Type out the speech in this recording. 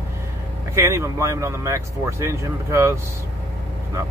I can't even blame it on the MaxxForce engine because it's not